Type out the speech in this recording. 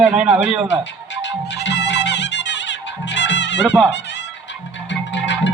நைனா வெளியே வாங்க. விடுப்பா.